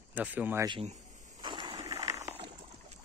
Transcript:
Da filmagem.